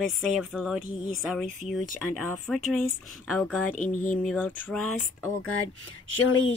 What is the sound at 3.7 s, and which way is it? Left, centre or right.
Speech, left.